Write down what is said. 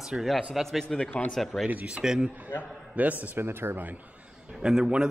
Yeah, so that's basically the concept, right? Is you spin this to spin the turbine. And they're one of